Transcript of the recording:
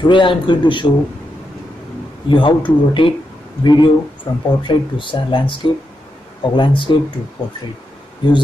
Today I am going to show you how to rotate video from portrait to landscape or landscape to portrait using.